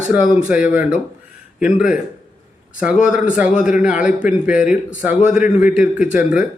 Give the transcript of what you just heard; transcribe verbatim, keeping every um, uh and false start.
ஆசீர்வாதம் செய்ய வேண்டும். இன்று சகோதரன் சகோதரியின் அழைப்பின் பேரில் சகோதரியின் வீட்டிற்கு சென்று.